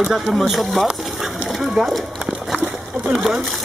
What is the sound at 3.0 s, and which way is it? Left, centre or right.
Speech, centre.